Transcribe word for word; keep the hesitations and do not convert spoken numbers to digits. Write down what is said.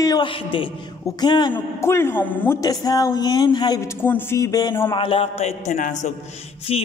وحدة وكانوا كلهم متساويين، هاي بتكون في بينهم علاقة تناسب. في.